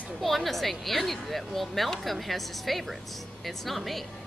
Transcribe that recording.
Well, I'm not saying Andy did that. Well, Malcolm has his favorites. It's not me.